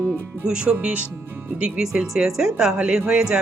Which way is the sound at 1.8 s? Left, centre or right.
Centre.